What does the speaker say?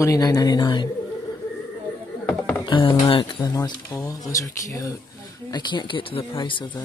$29.99. And look, the North Pole, those are cute. I can't get to the price of the.